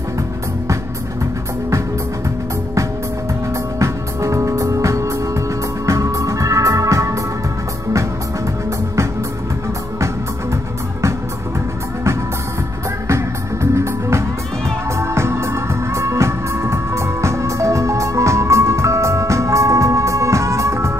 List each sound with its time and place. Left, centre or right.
3.8 s music: right
10.5 s music: right
13.1 s music: right